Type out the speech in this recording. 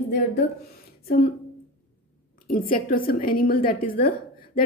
There the some insect or some animal that